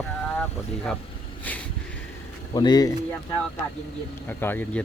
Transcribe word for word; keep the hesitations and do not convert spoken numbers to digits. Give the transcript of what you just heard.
ครับ สวัสดีครับ วันนี้ ยามเช้าอากาศเย็น อากาศเย็น